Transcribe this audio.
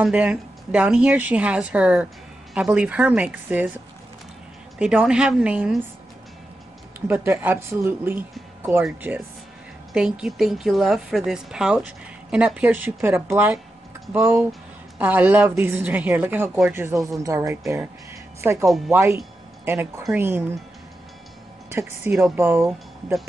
And then down here she has her, I believe her mixes. They don't have names, but they're absolutely gorgeous. Thank you, love, for this pouch. And up here she put a black bow. I love these ones right here. Look at how gorgeous those ones are right there. It's like a white and a cream tuxedo bow. The